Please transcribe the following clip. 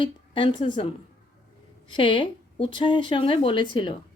With enthusiasm, সে উৎসাহের সঙ্গে বলেছিল।